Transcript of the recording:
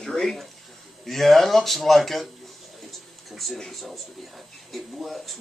Three? Yeah, it looks like it. Consider themselves to be had. It works.